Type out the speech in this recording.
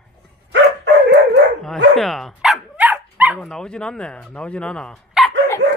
아니야. 아이고, 나오진 않네. 나오진 않아.